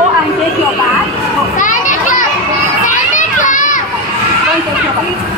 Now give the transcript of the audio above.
Go and take your bag. Go. Santa Claus! Santa Claus! Go and take your bag.